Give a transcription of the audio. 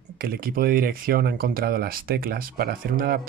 Que el equipo de dirección ha encontrado las teclas para hacer una adaptación.